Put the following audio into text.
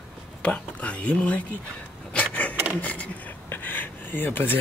Opa, aí, moleque. Aí, rapaziada.